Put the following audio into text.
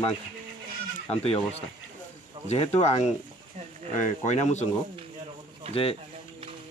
Mankha. Amtwi obostha. Jehetu ang koina muchungo je.